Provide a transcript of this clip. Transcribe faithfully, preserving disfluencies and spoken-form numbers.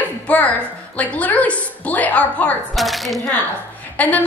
Birth, like literally split our parts up in half. And then